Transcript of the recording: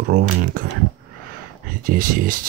Ровненько. Здесь есть.